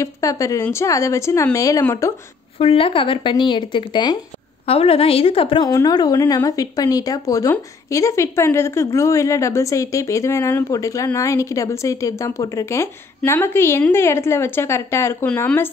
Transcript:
Gift paper இருந்துச்சு, அதை வச்சு நான் மேலே மட்டும் ஃபுல்லாக கவர் பண்ணி எடுத்துக்கிட்டேன். அவ்வளோதான். இதுக்கப்புறம் ஒன்றோட ஒன்று நம்ம ஃபிட் பண்ணிட்டா போதும். இதை ஃபிட் பண்ணுறதுக்கு க்ளூ இல்லை double side tape எது வேணாலும் போட்டுக்கலாம். நான் இன்றைக்கி double side tape தான் போட்டிருக்கேன். நமக்கு எந்த இடத்துல வச்சா கரெக்டாக இருக்கும், நம்ம